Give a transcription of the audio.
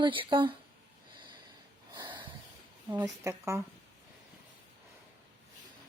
Ось така.